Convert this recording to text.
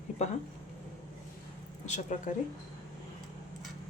हे पहा, अशा प्रकारे.